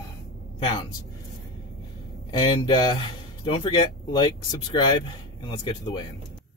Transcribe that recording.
Pounds. And don't forget, like, subscribe, and let's get to the weigh-in.